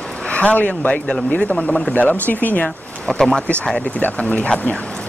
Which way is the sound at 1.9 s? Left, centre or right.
Left.